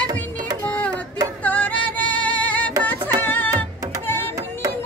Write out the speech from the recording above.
এমনি মতি তোরা রে বাছা, তেমনি।